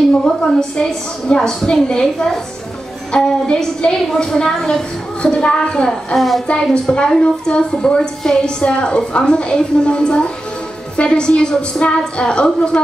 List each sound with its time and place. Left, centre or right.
0.2 s a woman's voice: centre
6.1 s a woman's voice: centre
6.7 s a woman's voice: centre